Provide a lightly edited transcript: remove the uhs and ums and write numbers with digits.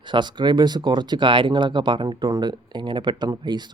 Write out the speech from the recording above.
Subscribers കുറച്ച് കാര്യങ്ങളൊക്കെ പറഞ്ഞിട്ടുണ്ട്, എങ്ങനെ പെട്ടെന്ന് പൈസ.